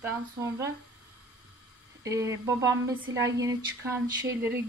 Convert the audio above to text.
Sonra babam mesela yeni çıkan şeyleri.